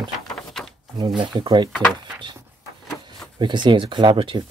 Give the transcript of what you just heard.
And would make a great gift. We can see it's a collaborative